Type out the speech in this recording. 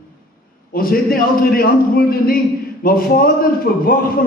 Ons het nie altyd die antwoorde nie, maar Vader verwag van